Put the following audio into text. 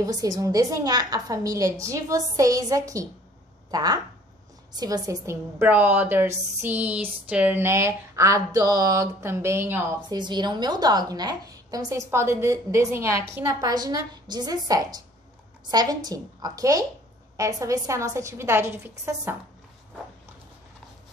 Vocês vão desenhar a família de vocês aqui, tá? Se vocês têm brother, sister, né? A dog também, ó. Vocês viram o meu dog, né? Então, vocês podem desenhar aqui na página 17. 17, ok? Essa vai ser a nossa atividade de fixação.